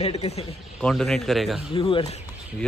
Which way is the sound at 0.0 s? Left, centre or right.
Left.